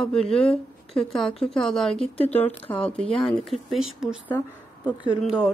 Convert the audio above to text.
Bölü kök A, kök A'lar gitti, 4 kaldı. Yani 45 Bursa. Bakıyorum doğru.